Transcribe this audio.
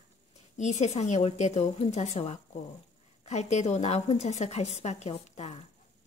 이 세상에 올 때도 혼자서 왔고 갈 때도 나 혼자서 갈 수밖에 없다.